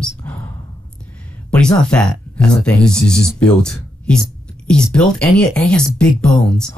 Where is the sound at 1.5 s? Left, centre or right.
Centre.